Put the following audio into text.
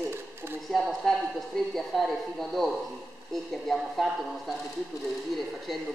Come siamo stati costretti a fare fino ad oggi e che abbiamo fatto nonostante tutto, devo dire, facendo